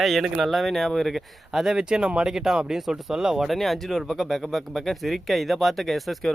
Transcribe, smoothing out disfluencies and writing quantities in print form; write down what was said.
எனக்கு நல்லாவே ஞாபகம் இருக்குது, அதை வச்சு நான் மடக்கிட்டான் அப்படின்னு சொல்லிட்டு சொல்ல உடனே அஞ்சலி ஒரு பக்கம் பெக்க பெக்க பெக்க சிரிக்க இதை பார்த்து எஸ்எஸ்கே.